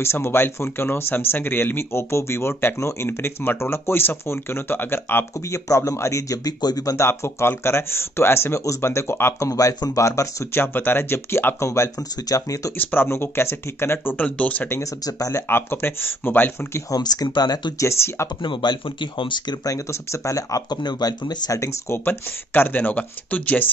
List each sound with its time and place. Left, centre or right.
0.0 s speech: left
5.5 s speech: left
7.0 s speech: left
9.4 s speech: left
10.5 s speech: left
12.3 s speech: left
12.7 s speech: left
14.2 s speech: left
14.8 s speech: left
15.4 s speech: left
16.9 s speech: left
17.8 s speech: left
19.9 s speech: left
21.9 s speech: left